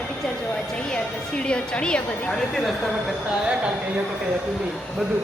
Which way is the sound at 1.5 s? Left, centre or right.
Centre.